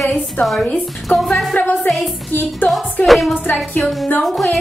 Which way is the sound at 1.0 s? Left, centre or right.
Centre.